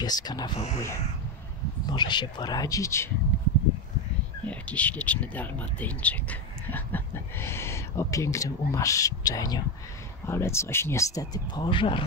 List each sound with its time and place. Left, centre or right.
0.0 s speech: centre
4.5 s speech: centre